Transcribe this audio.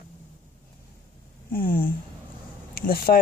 The